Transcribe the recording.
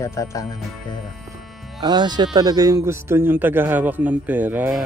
Siya tatangan ng pera. Ah, siya talaga yung gusto niyong tagahawak ng pera.